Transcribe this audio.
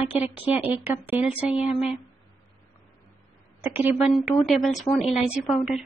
के रखी है। 1 कप तेल चाहिए हमें, तकरीबन 2 टेबलस्पून इलायची पाउडर।